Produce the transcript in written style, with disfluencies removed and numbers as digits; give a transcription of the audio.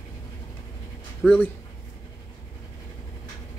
Really?